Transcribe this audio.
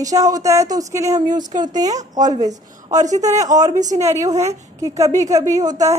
हमेशा होता है तो उसके लिए हम यूज करते हैं ऑलवेज। और इसी तरह और भी सिनेरियो है कि कभी कभी होता।